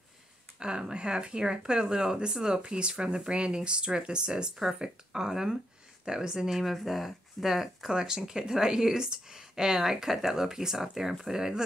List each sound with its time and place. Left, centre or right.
0.6 s speech: right
6.6 s speech: centre